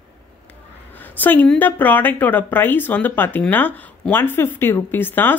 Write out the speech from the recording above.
So இந்த ப்ராடக்டோட price வந்து பார்த்திங்கன்னா 150 ருபீஸ் தான்.